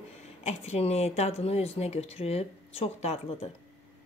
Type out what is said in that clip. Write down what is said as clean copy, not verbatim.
Ətrini, dadını özünə götürüb, çox dadlıdır.